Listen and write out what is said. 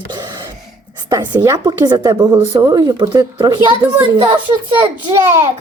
Стася, я поки за тебе голосую, бо ти трохи Я думаю, підозріла. Що це Джек.